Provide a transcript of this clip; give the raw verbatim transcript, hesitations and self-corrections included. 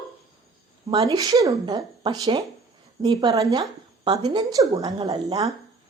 മനുഷ്യനുണ്ട്, പക്ഷേ നീ പറഞ്ഞ പതിനഞ്ച് ഗുണങ്ങളല്ല.